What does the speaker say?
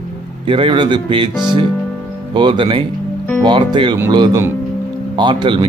இறைவனது பேச்சு, போதனை, வார்த்தைகள் முழுவதும் ஆற்றல்.